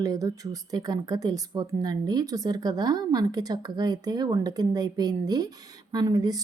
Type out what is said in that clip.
లేదో చూస్తే కనుక తెలిసిపోతుందండి. చూసారు కదా, మనకి చక్కగా అయితే ఉండ కింద అయిపోయింది. మనం ఇది.